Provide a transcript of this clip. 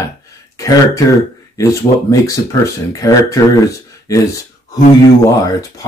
Character is what makes a person. Character is who you are. It's